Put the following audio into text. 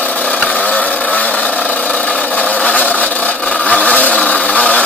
(no speech)